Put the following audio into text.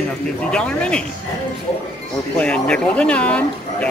A $50 mini. We're playing nickel denom.